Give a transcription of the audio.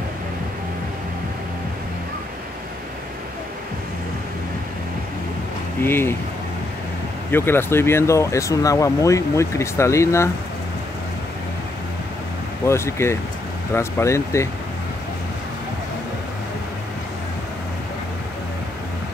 Y yo que la estoy viendo, es un agua muy, muy cristalina. Puedo decir que transparente.